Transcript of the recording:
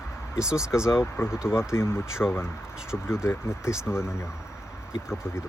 Ісус сказав приготувати йому човен, щоб люди не тиснули на нього, і проповідував.